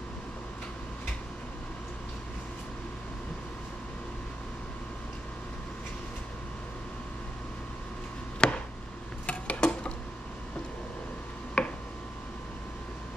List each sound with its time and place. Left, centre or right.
8.4 s chop: centre
9.2 s a sound: left
11.6 s tick-tock: left